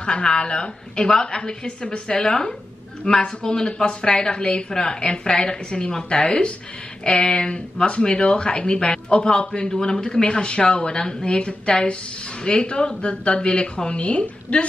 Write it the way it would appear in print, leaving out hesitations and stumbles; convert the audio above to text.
Gaan halen. Ik wou het eigenlijk gisteren bestellen. Maar ze konden het pas vrijdag leveren. En vrijdag is er niemand thuis. En wasmiddel ga ik niet bij een ophaalpunt doen. Want dan moet ik ermee gaan sjouwen. Dan heeft het thuis, weet je toch? Dat wil ik gewoon niet. Dus